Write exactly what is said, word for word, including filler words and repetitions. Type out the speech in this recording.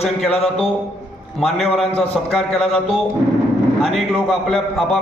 केला जातो, मान्यवरांचा सत्कार केला जातो. अनेक लोक आपल्या आपा.